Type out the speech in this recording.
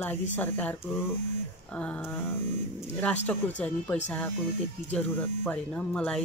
लागि सरकारको राष्ट्रको चाहिँ नि पैसाको त्यति जरुरत परेन मलाई।